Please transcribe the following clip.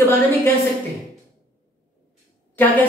बारे में कह सकते हैं। क्या कह